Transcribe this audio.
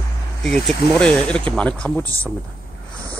이게 지금 모래에 이렇게 많이 파묻혔습니다.